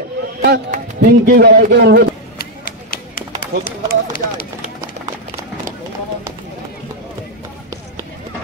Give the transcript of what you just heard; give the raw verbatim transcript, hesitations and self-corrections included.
পিঙ্কি গড়াইকে অনুরোধ।